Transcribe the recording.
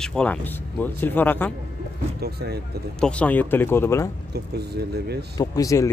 Qolamiz. Bu telefon raqam? 97. 97 kodi bilan. 955. 950.